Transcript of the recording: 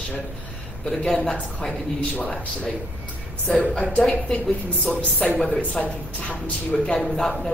But again, that's quite unusual actually. So I don't think we can sort of say whether it's likely to happen to you again without knowing.